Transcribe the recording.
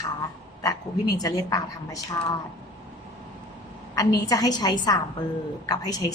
แต่ครูพี่หนิงจะเรียกตาธรรมชาติ อันนี้จะให้ใช้3เบอร์กับให้ใช้